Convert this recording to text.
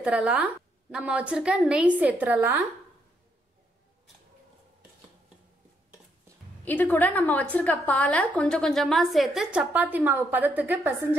சேர்த்துடலாம். நம்ம வச்சிருக்க நெய் சேர்த்துடலாம். இது கூட நம்ம வச்சிருக்க பாலை கொஞ்சம் கொஞ்சமா சேர்த்து சப்பாத்தி மாவு பதத்துக்கு பிசைஞ்சு.